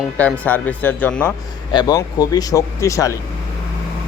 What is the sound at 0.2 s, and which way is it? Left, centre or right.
Speech, centre.